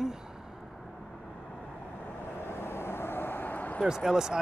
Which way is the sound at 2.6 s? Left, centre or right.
Left.